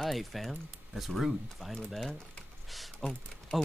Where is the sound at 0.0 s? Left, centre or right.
Centre.